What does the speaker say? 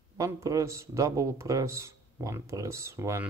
One press, double press, one press when